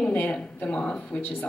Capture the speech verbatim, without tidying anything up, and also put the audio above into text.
That, them off, which is